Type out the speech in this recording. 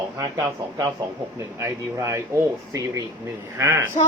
5929261 ID Line O Siri 15 ใช่